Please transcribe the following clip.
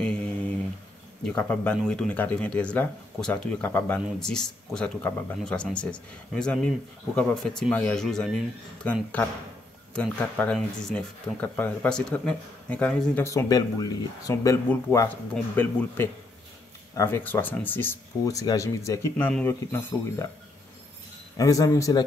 Yo kapab ba nou retounen 93 la, konsa tou yo kapab ba nou 10, konsa tou yo kapab ba nou 76. Men zanmi m, ou kapab fè ti maryaj ou zanmi m, 34, 34 pa 99, 34 pa 99, paske 39, 99 se yon bèl boul li ye. Se yon bèl boul pou, yon bèl boul pè. Avèk 66 pou tiraj midi a, kit nan New York, kit nan Florida. Enben zanmi m, se la.